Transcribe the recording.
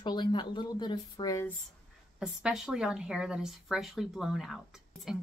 Controlling that little bit of frizz, especially on hair that is freshly blown out. It's